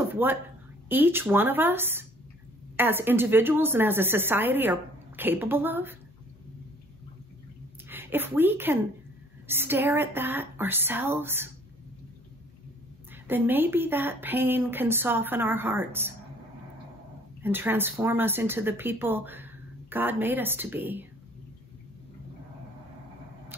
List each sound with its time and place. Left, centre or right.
0.1 s a sound: centre
0.8 s speech: centre
7.9 s a woman's voice: centre
13.1 s speech: centre
17.4 s speech: centre